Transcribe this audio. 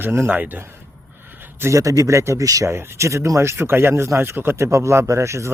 Вже не найде. Це я тобі, блядь, обіщаю. Чи ти думаєш, сука, я не знаю, скільки ти бабла береш із